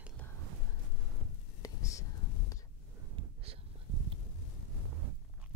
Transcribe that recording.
I love these sounds so much.